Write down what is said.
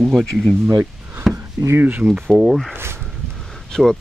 What you can use them for. So I